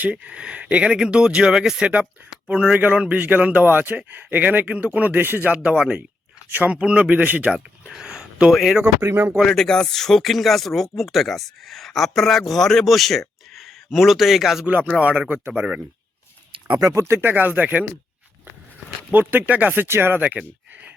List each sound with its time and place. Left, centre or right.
0.0 s a man's voice: centre
5.6 s speech: centre
6.5 s a man's voice: right; by 8.8 s centre
9.0 s speech: right
9.4 s speech: centre
14.6 s a man's voice: right
16.6 s speech: right
16.9 s a man's voice: right
19.1 s a man's voice: right
20.2 s a sound: right